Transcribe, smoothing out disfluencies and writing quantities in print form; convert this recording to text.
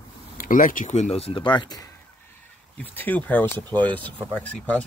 Electric windows in the back. You've two power supplies for backseat passengers.